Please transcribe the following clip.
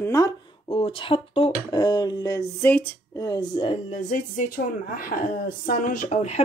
النار وتحطوا الزيت الزيتون مع الصانوج أو الحب.